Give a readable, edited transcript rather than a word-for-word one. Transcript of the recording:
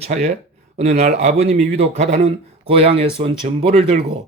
차에 어느 날 아버님이 위독하다는 고향에서 온 전보를 들고.